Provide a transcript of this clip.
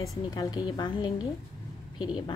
ऐसे निकाल के ये बांध लेंगे, फिर ये बांध।